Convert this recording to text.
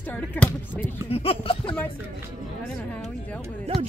Start a conversation. I don't know how he dealt with it. No.